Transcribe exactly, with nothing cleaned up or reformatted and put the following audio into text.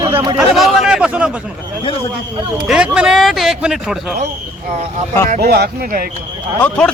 अरे बाबा, नाही, बसू नका, बसू नका. एक मिनिट, एक मिनिट, थोडस. भाऊ, हात में काय? हो, थोडं.